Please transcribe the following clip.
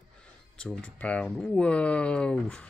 £200. Whoa!